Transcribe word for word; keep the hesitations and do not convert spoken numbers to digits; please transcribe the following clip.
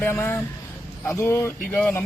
ಅದು ಈಗ ನಮ್ಮ.